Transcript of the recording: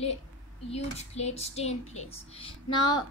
huge plate stay in place. Now